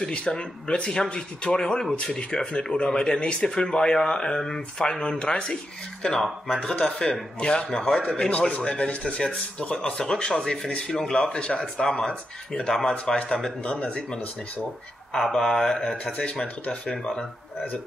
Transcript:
Für dich dann, plötzlich haben sich die Tore Hollywoods für dich geöffnet, oder? Weil der nächste Film war ja Fall 39. Genau, mein dritter Film. Muss ich mir heute, wenn ich das jetzt aus der Rückschau sehe, finde ich es viel unglaublicher als damals. Ja. Damals war ich da mittendrin, da sieht man das nicht so. Aber tatsächlich mein dritter Film war dann, also